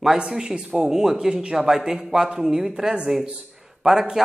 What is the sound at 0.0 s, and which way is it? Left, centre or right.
Speech, centre.